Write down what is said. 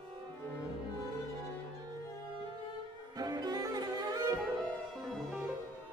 (no speech)